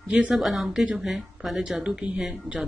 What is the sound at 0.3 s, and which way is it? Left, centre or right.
Speech, centre.